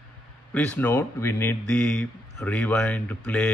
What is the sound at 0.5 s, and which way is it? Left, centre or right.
A man's voice, centre.